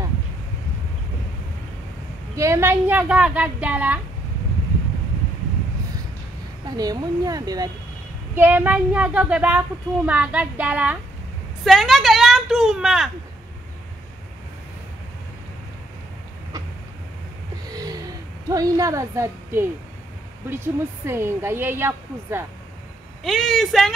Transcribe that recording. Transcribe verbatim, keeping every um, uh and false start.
Ge mannya go agaddala. Bano emunyambe badi. Ge mannya go ge baakutuuma agaddala. Senga ge yantuuma. Toyina bazadde. Buli kimu senga yeeyakuza. Ii, senga.